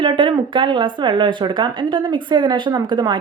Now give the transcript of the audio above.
ഇതിലോട്ടൊരു 3/4 glass വെള്ളം ഒഴിച്ച് കൊടുക്കാം. എന്നിട്ടൊന്ന് മിക്സ് ചെയ്തതിനു ശേഷം നമുക്കിത് മാറ്റി.